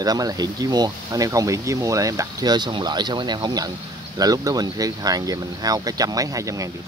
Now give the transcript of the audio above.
Ta mới là hiện chí mua. Anh em không hiện chí mua là anh em đặt chơi xong lợi xong anh em không nhận, là lúc đó mình khi hàng về mình hao cả trăm mấy 200 ngàn tiền.